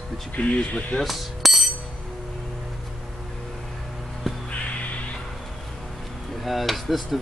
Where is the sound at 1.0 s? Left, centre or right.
Centre.